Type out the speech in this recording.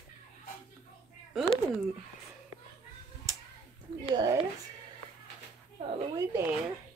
Ooh. Yes. All the way down.